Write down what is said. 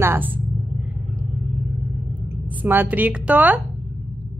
Нас. Смотри, кто.